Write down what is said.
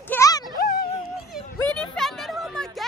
Again! We defended home again.